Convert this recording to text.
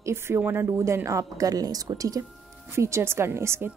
If you want do then आप कर लें इसको, ठीक है, फीचर्स कर लें इसके।